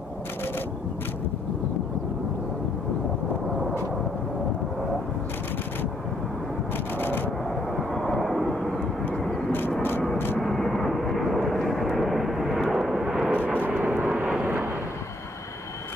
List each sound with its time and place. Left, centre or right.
7.0 s a sound: left
7.7 s vehicle: centre
9.8 s vehicle: left
10.4 s vehicle: centre
13.3 s vehicle: right
14.4 s artillery fire: right